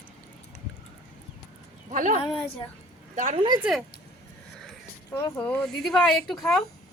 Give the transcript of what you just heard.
ভালো? দারুণ হয়েছে। ওহো দিদি ভাই একটু খাও।